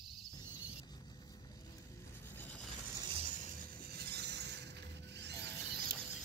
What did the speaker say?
(no speech)